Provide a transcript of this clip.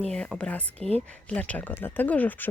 Nie obrazki. Dlaczego? Dlatego, że w